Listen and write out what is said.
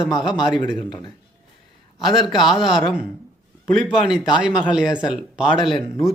மாறிவிடுகின்றன. அதற்கு ஆதாரம் புலிப்பாணி தாய்மகள் ஏசல் பாடலெண்.